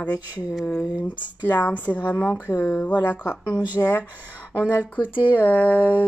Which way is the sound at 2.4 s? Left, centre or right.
Left.